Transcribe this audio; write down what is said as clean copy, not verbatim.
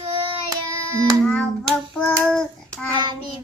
Happy.